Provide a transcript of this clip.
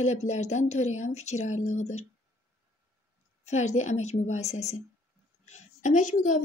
Tələblərdən törəyən fikir ayrılığıdır. Fərdi əmək mübahisəsi. Əmək müqaviləsi.